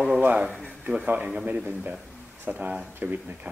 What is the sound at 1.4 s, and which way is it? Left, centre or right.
Speech, right.